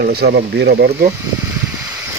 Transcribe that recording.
الإصابة كبيرة برضو.